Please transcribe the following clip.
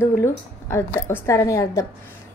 బంధువులు వస్తారని అర్థం.